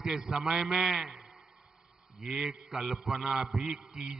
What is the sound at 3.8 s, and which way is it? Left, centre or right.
Speech, right.